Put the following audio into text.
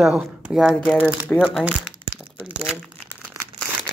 So we gotta get a Spirit Link. That's pretty good.